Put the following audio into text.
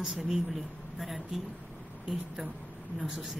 Inconcebible, para ti esto no sucede.